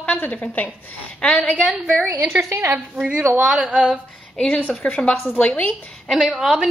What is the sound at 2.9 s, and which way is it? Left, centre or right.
A woman's voice, right.